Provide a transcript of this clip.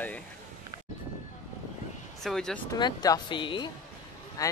So we just met Duffy.